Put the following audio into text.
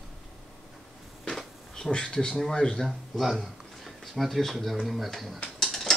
Слушай, ты снимаешь, да? Ладно, смотри сюда внимательно.